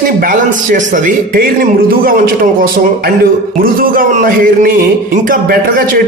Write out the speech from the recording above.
ని బ్యాలెన్స్ చేస్తది, హెయిర్ ని మృదువుగా ఉంచడం కోసం అండ్ మృదువుగా ఉన్న హెయిర్ ని ఇంకా బెటర్ గా చేయడం.